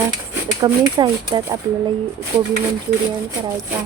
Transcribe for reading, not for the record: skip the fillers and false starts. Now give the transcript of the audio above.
कमी साहित्यात आपल्याला ही कोबी मंचुरियन करायचं आहे.